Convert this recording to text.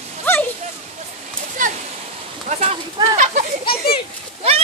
Uy! Pasa ka sa gitna!